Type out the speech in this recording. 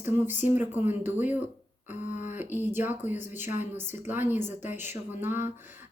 Тому всім рекомендую. І дякую, звичайно, Світлані за те, що вона